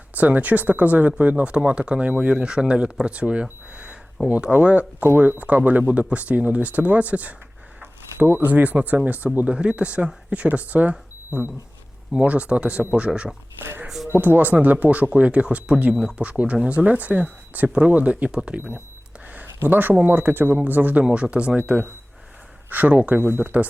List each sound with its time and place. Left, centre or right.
0.2 s speech: right; by 14.1 s centre
14.2 s speech: right
19.6 s speech: right
21.0 s speech: centre
22.7 s speech: right